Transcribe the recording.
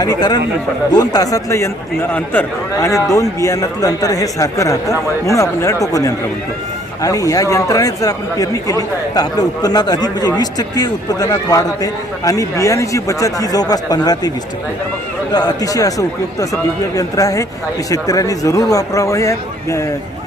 आणि कारण 2 तासातलं अंतर आणि दोन बियाणातलं अंतर हे सारखं राहतं, म्हणून आपण याला टोकन यंत्र म्हणतो. आणि या यंत्राने जर आपण पेरणी केली तर आपल्या उत्पन्नात अधिक म्हणजे 20% उत्पादनात वाढ होते आणि बियाण्याची बचत ही जवळपास 15 ते 20% होते. तर अतिशय असं उपयुक्त असं BBF यंत्र आहे, ते शेतकऱ्यांनी जरूर वापरावं. या.